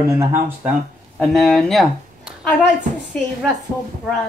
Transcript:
Burning the house down. And then, yeah. I'd like to see Russell Brand.